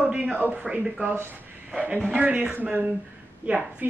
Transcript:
Dingen ook voor in de kast. En hier ligt mijn, ja,